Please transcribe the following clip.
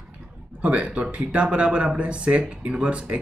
હવે તો થીટા બરાબર આપણે સેક ઇન્વર્સ.